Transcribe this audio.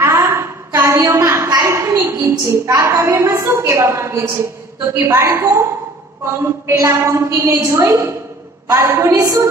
આ કાર્યમાં કાલ્પનિક ગીત છે. આ કાવ્યમાં શું કહેવા માંગે છે? તો કે બાળકો પેલા પંખીને જોઈ બાળકોને શું